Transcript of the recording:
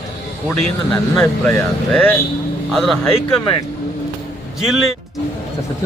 ಕೊಡಿ ಅಂತ ನನ್ನ ಅಭಿಪ್ರಾಯ. ಆದರೆ ಅದರ ಹೈಕಮಾಂಡ್ ಜಿಲ್ಲೆ.